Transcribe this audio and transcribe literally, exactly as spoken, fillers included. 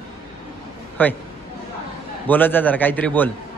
होय, बोलत जा जरा, काहीतरी बोल.